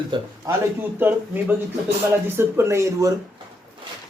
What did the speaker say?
आलं की उत्तर. मी बघितलं तरी मला दिसत पण नाही वर.